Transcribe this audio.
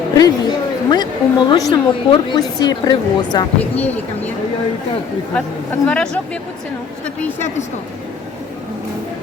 Привіт! Ми у молочному корпусі Привоза. Или ко мне. А творожок в яку ціну? 150 и 100.